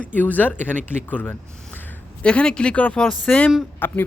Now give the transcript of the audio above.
User এখানে click করবেন। এখানে ক্লিক করার পর সেম আপনি